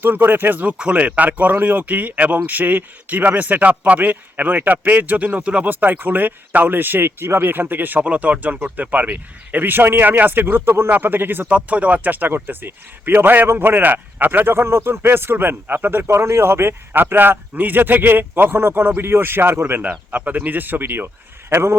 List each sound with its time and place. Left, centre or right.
0.0 s speech: right
5.6 s speech: right
11.5 s speech: right
19.9 s speech: right
21.5 s a man's voice: right